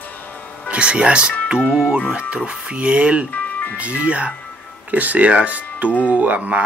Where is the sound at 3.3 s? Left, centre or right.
Left.